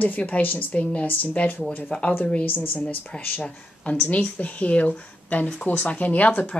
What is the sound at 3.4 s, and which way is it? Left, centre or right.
A woman's voice, left.